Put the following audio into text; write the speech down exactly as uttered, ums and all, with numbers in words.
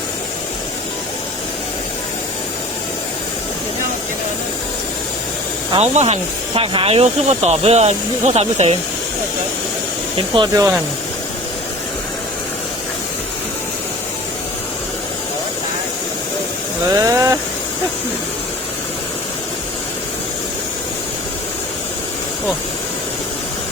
เอามาหันทางหาอยู่คือมาตอบเพื่อโทรศัพท์อยู่ไส เห็นโพสต์อยู่หัน เออ โอ้